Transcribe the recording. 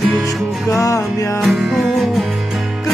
Річку кам'яну.